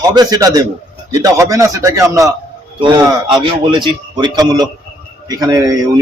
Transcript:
হবে সেটা দেবো, যেটা হবে না সেটাকে আমরা তো আগেও বলেছি, পরীক্ষামূলক এখানে।